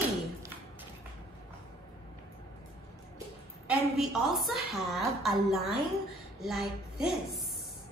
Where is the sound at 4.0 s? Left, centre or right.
Centre.